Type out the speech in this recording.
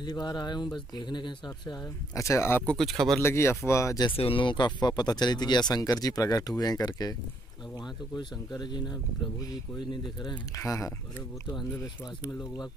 पहली बार आया हूँ, बस देखने के हिसाब से आया हूँ। अच्छा, आपको कुछ खबर लगी अफवाह, जैसे उन लोगों का अफवाह पता चली थी कि यहाँ शंकर जी प्रकट हुए हैं करके? अब वहाँ तो कोई शंकर जी ना प्रभु जी कोई नहीं दिख रहे हैं। हाँ हाँ। और वो तो अंधविश्वास में लोग।